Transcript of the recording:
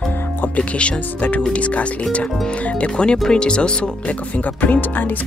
complications that we will discuss later. The corneal print is also like a fingerprint and is